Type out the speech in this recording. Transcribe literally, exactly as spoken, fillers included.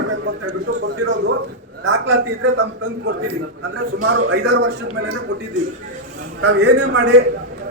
ಅಂತ ಹೇಳ್ಬಿಟ್ಟು ಕೊಟ್ಟಿರೋದು ದಾಖಲಾತಿ ಇದ್ರೆ ತಮ್ಗೆ ತಂದು ಕೊಡ್ತೀವಿ. ಅಂದ್ರೆ ಸುಮಾರು ಐದಾರು ವರ್ಷದ ಮೇಲೆ ಕೊಟ್ಟಿದ್ದೀವಿ. ತಾವು ಏನೇ ಮಾಡಿ.